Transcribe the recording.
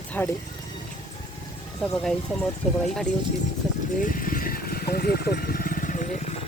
झाडे. आता बघा, ही समोरचं बघा, ही झाडी होती ती सगळी म्हणजे होती म्हणजे.